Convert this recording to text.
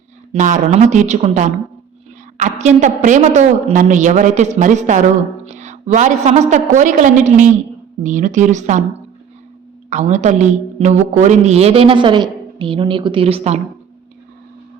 నా రుణము తీర్చుకుంటాను. అత్యంత ప్రేమతో నన్ను ఎవరైతే స్మరిస్తారో వారి సమస్త కోరికలన్నిటినీ నేను తీరుస్తాను. అవును తల్లి, నువ్వు కోరింది ఏదైనా సరే నేను నీకు తీరుస్తాను.